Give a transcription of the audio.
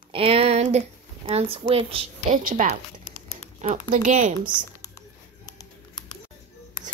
And Switch. It's about the games.